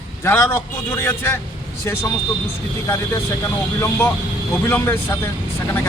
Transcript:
যারা রক্ত জড়িয়েছে সে সমস্ত দুষ্কৃতিকারীদের সেখানে অবিলম্বের সাথে সেখানে।